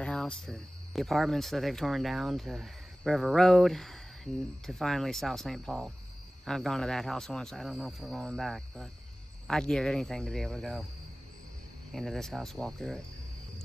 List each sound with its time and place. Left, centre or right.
0.0 s speech: centre
11.9 s speech: centre